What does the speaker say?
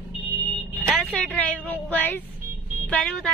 ऐसे ड्राइवरों को गाइस पहले बता।